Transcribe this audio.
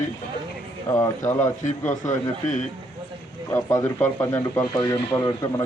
చాలా చీప్గా వస్తుందని చెప్పి 10 రూపాయలు, 12 రూపాయలు, 15 రూపాయలు పెడితే మన.